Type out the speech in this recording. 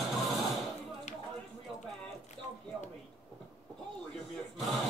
Oh, it's real bad. Don't kill me. Holy Give me a smile.